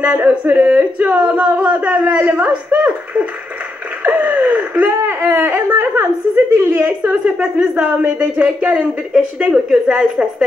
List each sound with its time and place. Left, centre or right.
0.0 s a woman's voice: right
6.8 s speech: right
9.1 s a woman's voice: centre